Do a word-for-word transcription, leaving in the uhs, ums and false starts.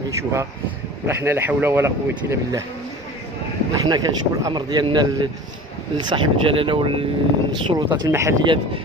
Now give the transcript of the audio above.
نعيشها، ونحن لا حول ولا قوة الا بالله. نحن كنشكو الأمر ديالنا لصاحب الجلاله والسلطات المحلية.